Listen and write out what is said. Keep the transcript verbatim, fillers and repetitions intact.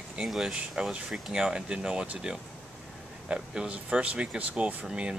English, I was freaking out and didn't know what to do. It was the first week of school for me in